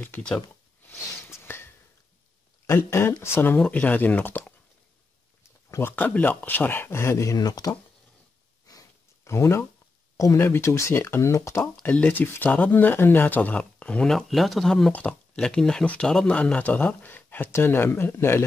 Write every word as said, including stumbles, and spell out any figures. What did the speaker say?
الكتابة. الآن سنمر إلى هذه النقطة، وقبل شرح هذه النقطة هنا قمنا بتوسيع النقطة التي افترضنا أنها تظهر. هنا لا تظهر نقطة، لكن نحن افترضنا أنها تظهر حتى نعلم.